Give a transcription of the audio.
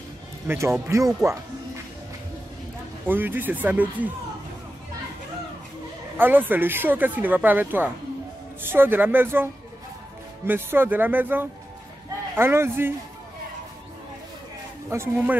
Mais tu as oublié ou quoi? Aujourd'hui, c'est samedi. Allons faire le show, qu'est-ce qui ne va pas avec toi? Sors de la maison. Mais sors de la maison. Allons-y. En ce moment,